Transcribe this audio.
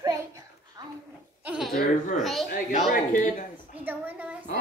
It's a reverse. Hey, get right, kid. You don't want to.